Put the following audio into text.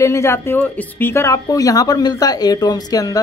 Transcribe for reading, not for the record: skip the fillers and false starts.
लेने जाते हो, स्पीकर आपको यहाँ पर मिलता है 8 ओम्स के अंदर।